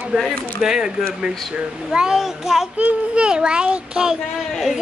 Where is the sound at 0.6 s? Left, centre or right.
Centre.